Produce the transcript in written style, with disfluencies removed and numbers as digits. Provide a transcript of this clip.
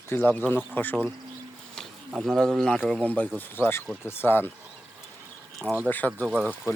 একটি লাভজনক ফসল। আপনারা যদি নাটোর বোম্বাই কচু চাষ করতে চান, আমাদের সাথে যোগাযোগ করলে।